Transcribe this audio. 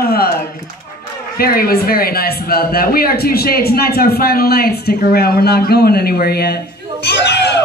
Hug. Barry was very nice about that. We are Touche. Tonight's our final night. Stick around. We're not going anywhere yet.